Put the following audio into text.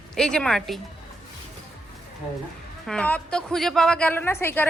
এই যে মাটি। টব তো খুঁজে পাওয়া গেল না, সেই কারণে।